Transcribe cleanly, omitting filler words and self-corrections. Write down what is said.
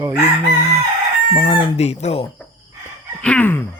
Yun yung mga nandito.